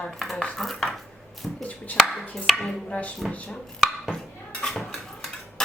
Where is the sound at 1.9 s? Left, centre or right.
Left.